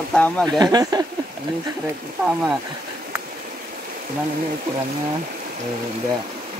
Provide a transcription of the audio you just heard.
Pertama guys, ini strike pertama. Cuman ini ukurannya enggak.